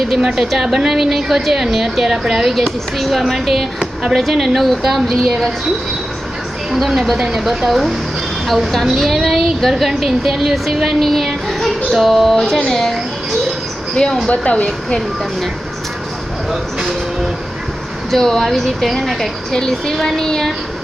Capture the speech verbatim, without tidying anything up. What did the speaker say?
દીદી માટે ચા બનાવી નાખ્યો છે અને અત્યારે આપણે આવી ગયા છીએ સીવવા માટે. આપણે છે ને નવું કામ લઈ આવ્યા છીએ. હું તમને બધાને બતાવું, આવું કામ લઈ આવ્યા. એ ઘરઘંટીની થેલીઓ સીવવાની છે. તો છે ને બે હું બતાવું એક થેલી તમને. જો આવી રીતે છે ને કંઈક થેલી સીવવાની છે.